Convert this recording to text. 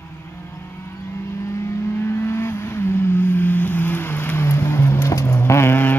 (no speech)